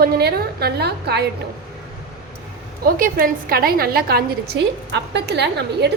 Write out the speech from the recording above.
கொஞ்ச நேரம் நல்லா காயட்டும். ஓகே ஃப்ரெண்ட்ஸ், கடாய் நல்லா காஞ்சிருச்சு. அப்பத்தில் நம்ம எடுத்து